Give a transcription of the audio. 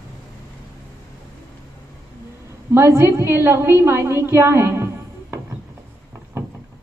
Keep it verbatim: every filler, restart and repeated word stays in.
मस्जिद के लग़वी मायने क्या हैं?